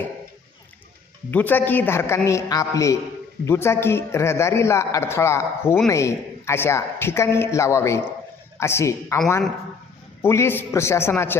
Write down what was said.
दुचाकी धारकांनी आपले दुचाकी रहदारीला अडथळा होऊ नये अशा ठिकाणी लावावे, असे आवाहन पोलीस प्रशासनाच्या.